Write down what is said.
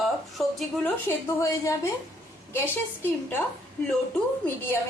সবজিগুলো সেদ্ধ হয়ে যাবে। গ্যাসের স্টিমটা লো টু মিডিয়ামে।